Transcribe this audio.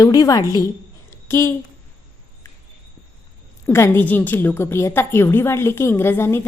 एवढी वाढली की गांधीजींची लोकप्रियता एवढी वाढली की इंग्रजांनी.